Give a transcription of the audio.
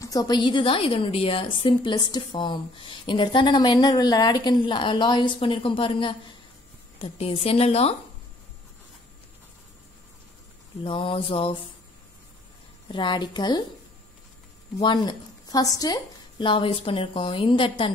So அப்போ இதுதான் இதனுடைய சிம்பிளஸ்ட் ஃபார்ம். இந்த இடத்தாண்ட நம்ம என்ன ரேடிக்கல் லா யூஸ் பண்ணியிருக்கோம் பாருங்க. That is என்ன law? Laws of radical 1. First லாவை use பண்ணியிருக்கோம். இந்த இடத்தாண்ட.